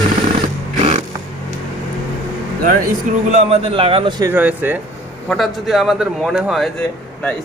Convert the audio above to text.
ধরেন স্ক্রুগুলো আমাদের লাগানো শেষ হয়েছে, হঠাৎ যদি আমাদের মনে হয় যে না,